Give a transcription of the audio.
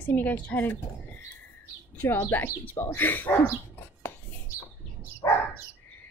See me guys try to draw a black beach ball.